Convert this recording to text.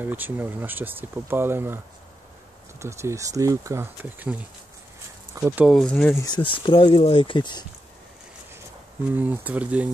Väčšina už našťastie popálená. Toto tiež slivka, pekný kotol z nej sa spravil, aj keď tvrdenie.